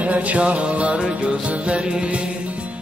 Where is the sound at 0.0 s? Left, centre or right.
Right.